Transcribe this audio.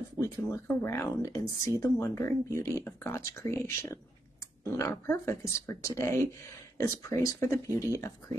We can look around and see the wonder and beauty of God's creation. And our prayer focus for today is praise for the beauty of creation.